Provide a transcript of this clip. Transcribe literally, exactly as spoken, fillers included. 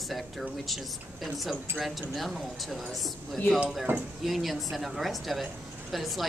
Sector, which has been so detrimental to us with You- all their unions and the rest of it. But it's like.